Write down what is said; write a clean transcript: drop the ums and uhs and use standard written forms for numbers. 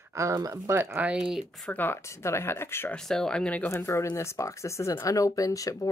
But I forgot that I had extra, so I'm going to go ahead and throw it in this box. This is an unopened chipboard.